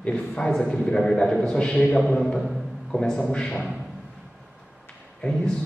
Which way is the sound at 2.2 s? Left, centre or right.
Centre.